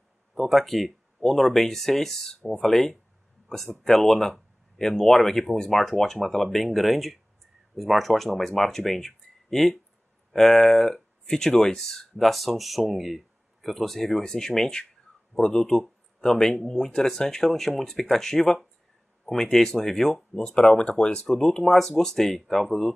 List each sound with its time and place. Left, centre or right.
0.3 s speech: centre
20.4 s speech: centre